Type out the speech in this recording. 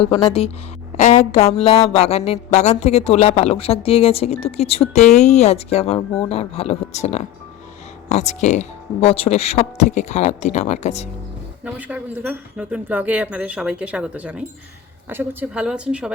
কল্পনাদি এক গামলা বাগান থেকে তোলা পালং শাক দিয়ে গেছে, কিন্তু কিছুতেই আজকে আমার মন আর ভালো হচ্ছে না। আজকে বছরের সব থেকে খারাপ দিন আমার কাছে। নমস্কার বন্ধুরা, নতুন ব্লগে আপনাদের সবাইকে স্বাগত জানাই। আশা করছি ভালো আছেন সবাই।